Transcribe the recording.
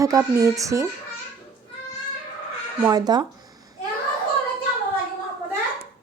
Cup নিয়েছি ময়দা।